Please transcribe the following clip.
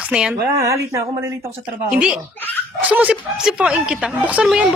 Na yan. Wala nga, late na ako. Malilate ako sa trabaho. Hindi. Gusto mo sipain kita. Buksan mo yan.